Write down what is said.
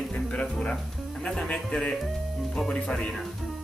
In temperatura andate a mettere un poco di farina.